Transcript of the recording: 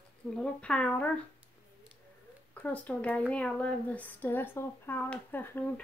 A little powder. Crystal gave me. I love this stuff. Little powder.